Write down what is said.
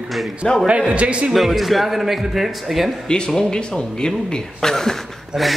Creating. No, we're Hey, the JC wig is now going to make an appearance again. Yes, one, get on, get on, get. And then